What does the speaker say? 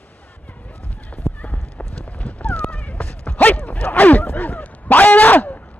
เฮ้ย ไปนะ